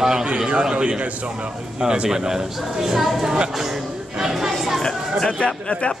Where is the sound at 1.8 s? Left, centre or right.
Right; by 3.3 s centre.